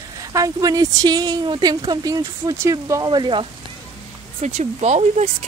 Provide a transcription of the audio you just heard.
Ai, que bonitinho. Tem um campinho de futebol ali, ó. Futebol e basquete.